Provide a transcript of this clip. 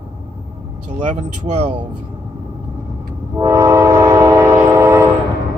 It's 11:12.